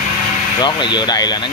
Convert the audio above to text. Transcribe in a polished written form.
Rót là vừa đầy là nó.